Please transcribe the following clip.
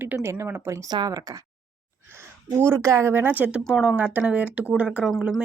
வந்து என்ன பண்ண போகிறீங்க? சாவறக்கா? ஊருக்காக வேணால் செத்து போனவங்க அத்தனை பேர்த்து கூட இருக்கிறவங்களுமே.